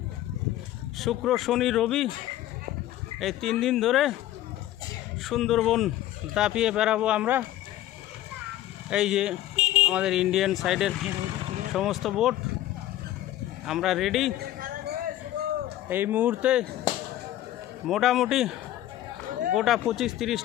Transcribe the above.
শুক্র, শনি, রবি এই 3 দিন ধরে সুন্দরবন দাপিয়ে বেড়াবো আমরা। এই যে আমাদের ইন্ডিয়ান সাইডের সমস্ত বোট, আমরা রেডি। এই মুহূর্তে মোটামুটি গোটা 25-30।